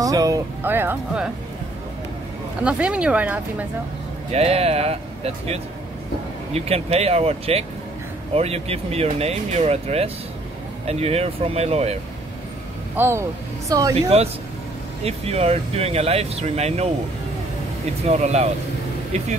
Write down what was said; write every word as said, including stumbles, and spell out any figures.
So Oh yeah, okay. I'm not filming you right now. I film myself. Yeah, yeah, yeah, that's good. You can pay our check, or you give me your name, your address, and you hear from my lawyer. Oh, so you Because if you are doing a live stream, I know it's not allowed. If you